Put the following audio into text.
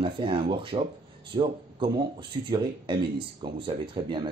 On a fait un workshop sur comment suturer un ménisque. Comme vous savez très bien.